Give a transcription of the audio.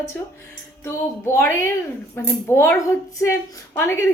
আছো। তো বরের মানে বর হচ্ছে অনেকে।